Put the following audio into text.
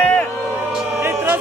Tem